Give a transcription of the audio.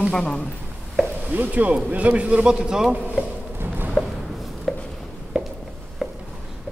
Banany. Julciu, bierzemy się do roboty, co?